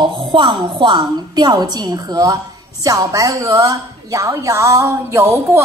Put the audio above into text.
晃晃掉进河，小白鹅摇摇游过。